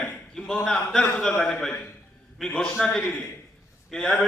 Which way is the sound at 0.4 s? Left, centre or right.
Centre.